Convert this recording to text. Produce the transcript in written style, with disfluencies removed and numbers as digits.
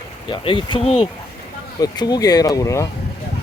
야, 여기 투구게라고 그러나?